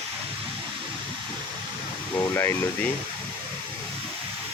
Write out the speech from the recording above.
মৌলাই নদী।